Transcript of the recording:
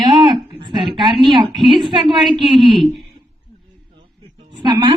સરકારની અખી જ સગવડ કેહી. સમાજ.